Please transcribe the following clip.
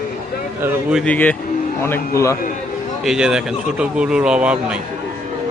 আর ওইদিকে অনেকগুলা, এই যে দেখেন ছোট গরুর অভাব নাই।